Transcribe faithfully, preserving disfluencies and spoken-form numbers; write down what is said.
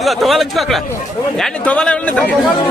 తువాలు ఇచ్చుకో అక్కడ. ఏంటి తువాలు? ఎవరిని?